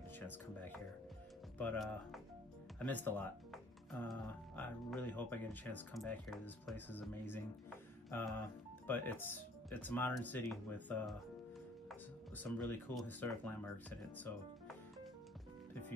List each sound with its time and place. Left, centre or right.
0.3 s speech: centre